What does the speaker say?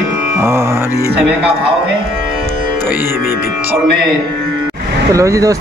और ये समय का भाव है, तो ये भी पिक्चर। और मैं तो लो जी दोस्तों।